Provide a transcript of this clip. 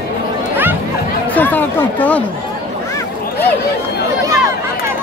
Você estava cantando.